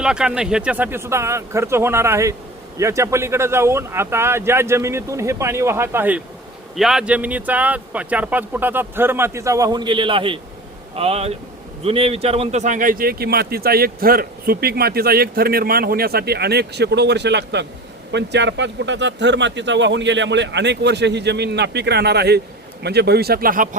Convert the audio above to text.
लाखांना ह्याच्यासाठी सुद्धा खर्च होणार आहे. याच्या पलीकडे जाऊन आता ज्या जमिनीतून हे पाणी वाहत आहे या जमिनीचा 4-5 फुटाचा थर मातीचा वाहून गेलेला आहे. जुने विचारवंत सांगायचे की मातीचा एक थर, सुपीक मातीचा एक थर निर्माण होण्यासाठी अनेक शेकडो वर्ष लागतात, पण 4-5 फुटाचा थर मातीचा वाहून गेल्यामुळे अनेक वर्ष ही जमीन नापीक राहणार आहे. म्हणजे भविष्यातला हा